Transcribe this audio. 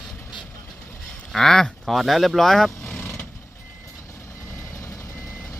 ถอดแล้วเรียบร้อยครับ